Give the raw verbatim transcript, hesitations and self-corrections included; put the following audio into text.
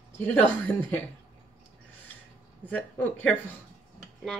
Get it all in there. Is that, oh, careful. Now.